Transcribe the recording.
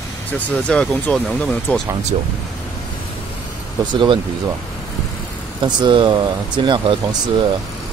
就是这个工作能不能做长久，都是个问题，是吧？但是尽量和同事。